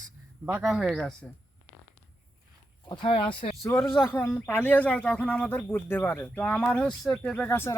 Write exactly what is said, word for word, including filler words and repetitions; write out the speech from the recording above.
বাঁকা হয়ে গেছে। কথায় আছে, চোর যখন পালিয়ে যায় তখন আমাদের বুদ্ধি বাড়ে। তো আমার হচ্ছে পেঁপে গাছের।